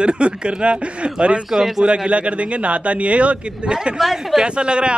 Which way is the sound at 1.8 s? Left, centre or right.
Right.